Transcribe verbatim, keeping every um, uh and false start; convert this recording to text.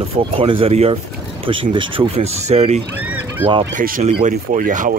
The four corners of the earth, pushing this truth and sincerity while patiently waiting for Yahweh.